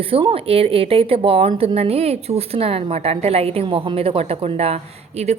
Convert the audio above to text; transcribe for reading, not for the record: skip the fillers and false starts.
ఏటైతే బాగుంటుందని చూస్తున్నాను అనమాట. అంటే లైటింగ్ మొహం మీద కొట్టకుండా ఇది.